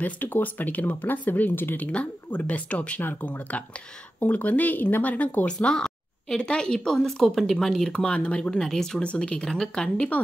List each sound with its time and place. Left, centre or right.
0.0 s speech: left
1.9 s speech: left; by 7.9 s centre
7.9 s speech: centre
9.0 s speech: centre